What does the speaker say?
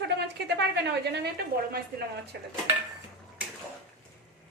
ছোটো মাছ খেতে পারবে না, ওই জন্য আমি একটা বড় মাছ দিলাম আমার ছেলের জন্য।